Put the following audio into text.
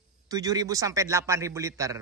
7.000 sampai 8.000 liter.